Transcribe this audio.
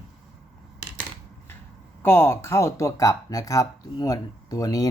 ก็เข้าตัวกลับนะครับงวดตัวนี้